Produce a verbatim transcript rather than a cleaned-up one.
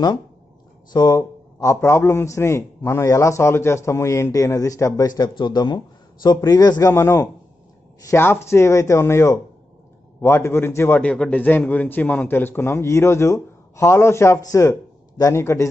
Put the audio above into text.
So ఆ ప్రాబ్లమ్స్ని మనం ఎలా సాల్వ్ చేస్తాము ఏంటి అనేది step by step చూద్దాము. సో ప్రీవియస్గా మనం షాఫ్ట్స్ ఏవైతే ఉన్నాయో వాటి గురించి, వాటి యొక్క డిజైన్ గురించి మనం తెలుసుకున్నాం. ఈరోజు హాలో షాఫ్ట్స్ దాని యొక్క డిజైన్.